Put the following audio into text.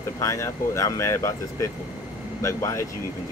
The pineapple, and I'm mad about this pickle. Like, why did you even do